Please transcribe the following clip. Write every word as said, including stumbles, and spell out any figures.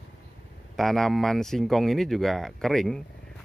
Tanaman singkong ini juga kering.